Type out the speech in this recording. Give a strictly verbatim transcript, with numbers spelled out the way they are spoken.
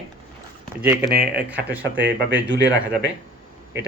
যে এখানে খাটের সাথে এভাবে ঝুলিয়ে রাখা যাবে। এটা।